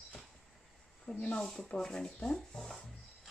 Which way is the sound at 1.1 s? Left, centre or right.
Centre.